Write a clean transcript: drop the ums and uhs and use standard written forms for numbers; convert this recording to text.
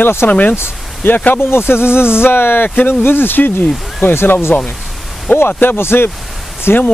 Relacionamentos e acabam você às vezes querendo desistir de conhecer novos homens. Ou até você se